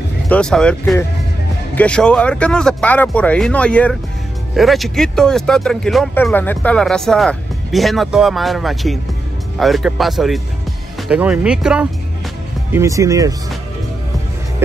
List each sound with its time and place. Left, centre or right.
0.3 s speech: centre